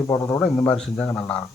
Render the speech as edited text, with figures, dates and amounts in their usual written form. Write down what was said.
போடுறத விட இந்த மாதிரி செஞ்சாங்க நல்லாயிருக்கும்.